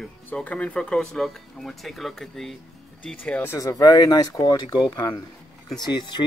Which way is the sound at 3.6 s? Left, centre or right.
Left.